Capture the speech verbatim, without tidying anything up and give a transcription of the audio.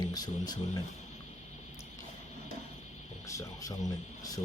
หนึ่งศูนย์ศูนย์หนึ่ง หนึ่งสองสองหนึ่ง